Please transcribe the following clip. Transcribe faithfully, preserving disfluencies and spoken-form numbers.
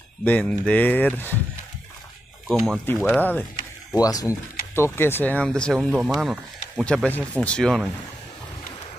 Vender como antigüedades o asuntos que sean de segunda mano. Muchas veces funcionan.